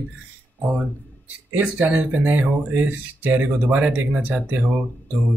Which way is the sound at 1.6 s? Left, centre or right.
Right.